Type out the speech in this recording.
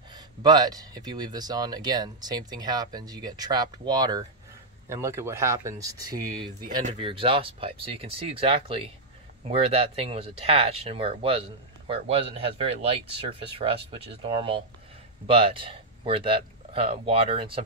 But if you leave this on, again, same thing happens. You get trapped water, and look at what happens to the end of your exhaust pipe. So you can see exactly where that thing was attached and where it wasn't. Where it wasn't has very light surface rust, which is normal, but where that water and some